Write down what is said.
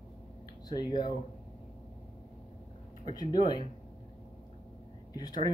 So you go, what you're doing is you're starting.